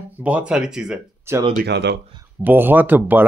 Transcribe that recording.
बहुत सारी चीजें, चलो दिखाता हूँ। बहुत बड़ा।